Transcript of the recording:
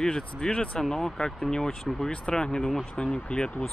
Движется, движется, но как-то не очень быстро. Не думаю, что они к лету.